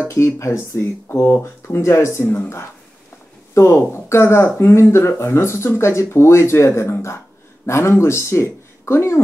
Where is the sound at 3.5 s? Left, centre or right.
Left.